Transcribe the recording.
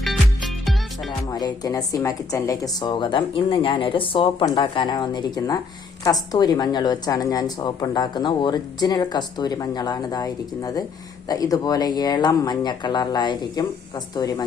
അസ്സലാമു അലൈക്കും. നസീമ കിച്ചണിലേക്ക് സ്വാഗതം. ഇന്ന് ഞാനൊരു സോപ്പ് ഉണ്ടാക്കാനാണ് വന്നിരിക്കുന്ന. കസ്തൂരി മഞ്ഞൾ വെച്ചാണ് ഞാൻ സോപ്പ് ഉണ്ടാക്കുന്നത്. ഒറിജിനൽ കസ്തൂരി മഞ്ഞളാണ് ഇതായിരിക്കുന്നത്. ഇതുപോലെ ഇളം മഞ്ഞ കളറിലായിരിക്കും കസ്തൂരി മഞ്ഞൾ.